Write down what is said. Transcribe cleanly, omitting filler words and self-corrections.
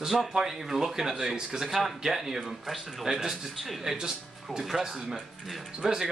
There's no point in even looking at these because I can't get any of them. It just depresses me. So basically.